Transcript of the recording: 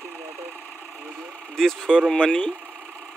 This for money.